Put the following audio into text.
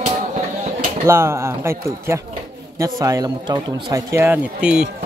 Laj nqaij twm thiab. Nyab Xais los mus rau tus ntxhais thiab niam tij.